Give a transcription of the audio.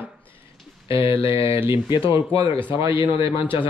Le limpié todo el cuadro que estaba lleno de manchas de